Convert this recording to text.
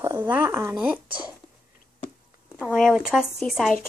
Put that on it. Don't worry, I have a trusty side.